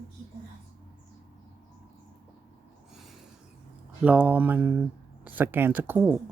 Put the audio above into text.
รอมันสแกนสักครู่